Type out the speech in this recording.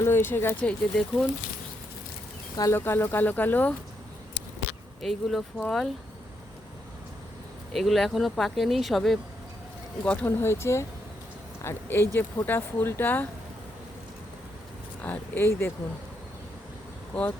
এসে গেছে, এই যে দেখুন, কালো কালো কালো কালো এইগুলো ফল। এগুলো এখনো পাকেনি, সবে গঠন হয়েছে। আর এই যে ফোটা ফুলটা, আর এই দেখুন কত।